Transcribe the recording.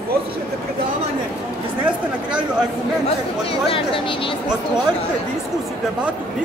Poslušajte predavanje, iznesite na kraju argumente, otvorite diskusiju, debatu.